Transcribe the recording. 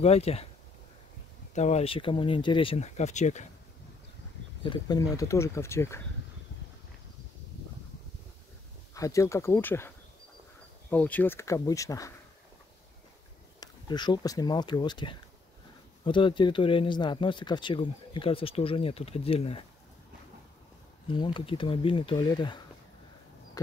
Пугайте, товарищи, кому не интересен ковчег. Я так понимаю, это тоже ковчег. Хотел как лучше, получилось как обычно. Пришел, поснимал киоски. Вот эта территория, я не знаю, относится к ковчегу. Мне кажется, что уже нет, тут отдельная. Ну, вон какие-то мобильные туалеты.